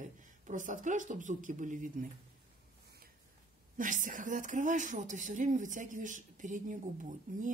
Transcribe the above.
Просто открой, чтобы зубки были видны. Настя, когда открываешь рот, ты все время вытягиваешь переднюю губу. Не.